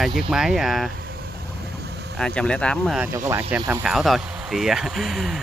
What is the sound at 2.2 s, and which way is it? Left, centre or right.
Speech, centre.